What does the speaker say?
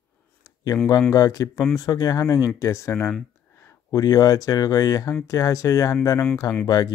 영광과 기쁨 속에 하느님께서는 우리와 즐거이 함께 하셔야 한다는 강박이.